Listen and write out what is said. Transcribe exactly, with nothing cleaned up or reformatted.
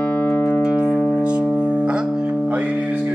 Uh-huh. All you do is go.